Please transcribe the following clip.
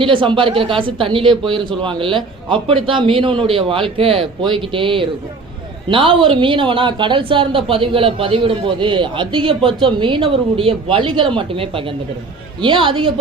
தண்ணியில சம்பாதிக்கிற காசு தண்ணியிலே போயிரும் சொல்லுவாங்கல்ல, அப்படித்தான் மீனவனுடைய வாழ்க்கை போய்கிட்டே இருக்கும். நான் ஒரு மீனவனா கடல் சார்ந்த பதிவுகளை பதிவிடும் போது அதிகபட்சம் மீனவர்களுடைய வழிகளை மட்டுமே பகிர்ந்துக்கிறேன். ஏன்?